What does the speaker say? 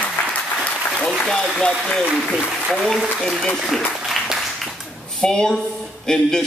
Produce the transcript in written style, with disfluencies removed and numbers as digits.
Those guys right there were picked fourth in district. Fourth in district.